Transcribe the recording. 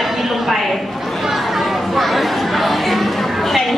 กินลงไป แต่ง